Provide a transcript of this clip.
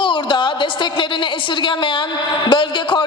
Uğurda desteklerini esirgemeyen bölge